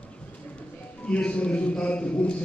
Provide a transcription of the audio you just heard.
Este un rezultat bun.